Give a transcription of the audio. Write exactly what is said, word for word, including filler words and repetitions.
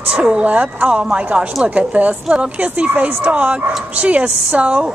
Tulip. Oh my gosh, look at this little kissy face dog. She is so